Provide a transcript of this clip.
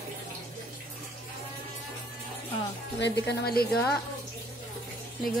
Oh, ready ka na maligo? Ligo.